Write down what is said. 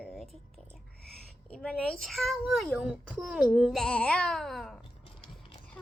보여드릴게요. 이번엔 샤워 용품인데요.